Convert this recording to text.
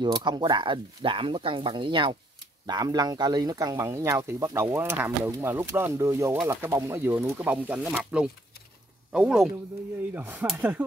Vừa không có đạm nó cân bằng với nhau, đạm lăng kali nó cân bằng với nhau thì bắt đầu hàm lượng mà lúc đó anh đưa vô là cái bông nó vừa nuôi cái bông cho anh nó mập luôn, đủ luôn.